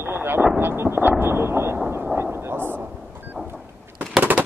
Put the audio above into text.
Асса.